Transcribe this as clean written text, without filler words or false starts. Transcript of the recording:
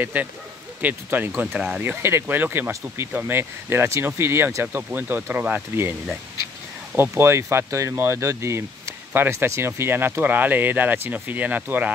Che è tutto all'incontrario, ed è quello che mi ha stupito a me della cinofilia. A un certo punto ho trovato, vieni dai, ho poi fatto il modo di fare sta cinofilia naturale, e dalla cinofilia naturale.